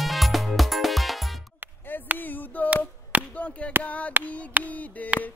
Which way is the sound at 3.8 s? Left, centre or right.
Left.